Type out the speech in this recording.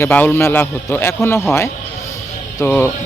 বাউল মেলা হতো, এখনও হয়। তো।